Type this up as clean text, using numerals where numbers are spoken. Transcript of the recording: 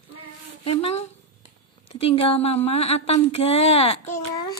Memang ditinggal mama Atan gak?